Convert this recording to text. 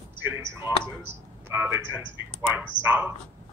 Tin tomatoes, they tend to be quite sour.